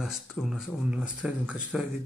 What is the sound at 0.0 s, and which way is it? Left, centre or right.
Speech, centre.